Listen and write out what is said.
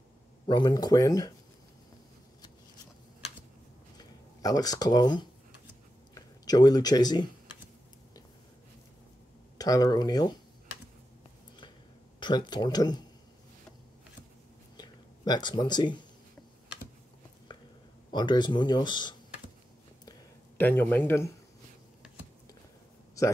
Roman Quinn, Alex Colome, Joey Lucchesi, Tyler O'Neill, Trent Thornton, Max Muncy, Andres Munoz, Daniel Mengden, Zach.